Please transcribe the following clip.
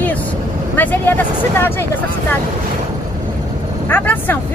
Isso. Mas ele é dessa cidade aí, dessa cidade. Abração, viu?